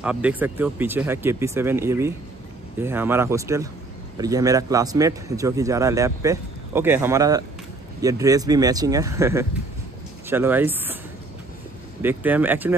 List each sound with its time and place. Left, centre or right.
0.0 s a man's voice: centre
12.0 s speech: centre